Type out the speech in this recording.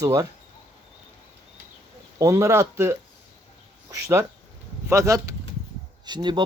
Var. Onlara attı kuşlar. Fakat şimdi.